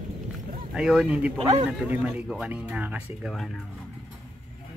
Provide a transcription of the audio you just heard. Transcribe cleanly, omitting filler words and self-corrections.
Ayun, hindi po kami natuloy maligo kanina kasi gawa ng